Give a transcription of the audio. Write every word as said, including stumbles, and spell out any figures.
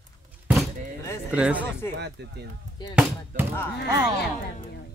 Tres. Tres. Empate tiene. Ah.